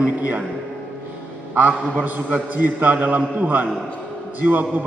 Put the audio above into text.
Demikian, aku bersukacita dalam Tuhan, jiwaku.